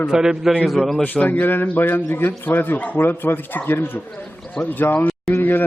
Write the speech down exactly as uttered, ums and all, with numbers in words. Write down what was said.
Talepleriniz var anlaşılan. Gelenin bayan bir tuvalet yok. Burada tuvalet gidecek yerimiz yok. Cami günü gelen.